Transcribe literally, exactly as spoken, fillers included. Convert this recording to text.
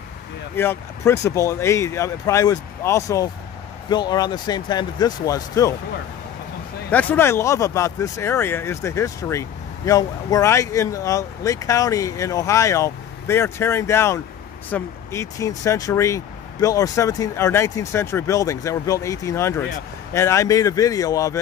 Yeah. You know, principle of age. It probably was also built around the same time that this was too. Sure. That's what I'm saying. That's what I love about this area is the history. You know, where I, in uh, Lake County in Ohio, they are tearing down some eighteenth century built or seventeenth or nineteenth century buildings that were built in eighteen hundreds. Yeah. And I made a video of it.